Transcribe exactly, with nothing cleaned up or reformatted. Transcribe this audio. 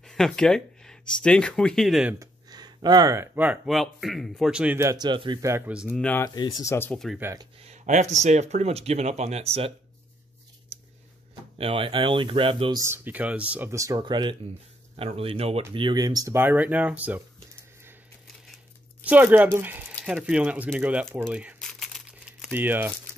Okay. Stinkweed Imp. All right. All right. Well, unfortunately, that uh, three-pack was not a successful three-pack. I have to say I've pretty much given up on that set. You know, I, I only grabbed those because of the store credit, and I don't really know what video games to buy right now, so... So I grabbed them. Had a feeling that was gonna go that poorly. The uh,